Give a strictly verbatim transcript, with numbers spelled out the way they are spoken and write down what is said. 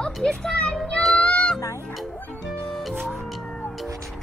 어, 기차 안녕! 나이.